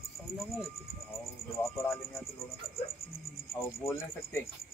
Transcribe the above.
सब लोग रहते। हाँ, दुआ पढ़ा लेने आते लोग। और बोल नहीं सकते।